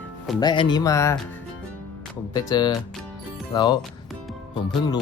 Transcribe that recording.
ผมได้อันนี้มา ผมไปเจอ แล้วผมเพิ่งรู้